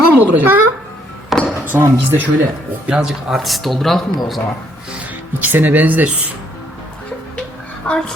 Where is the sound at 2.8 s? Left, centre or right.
Centre.